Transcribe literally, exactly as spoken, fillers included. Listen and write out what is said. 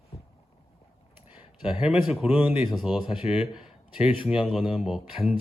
자, 헬멧을 고르는 데 있어서 사실 제일 중요한 거는 뭐 간.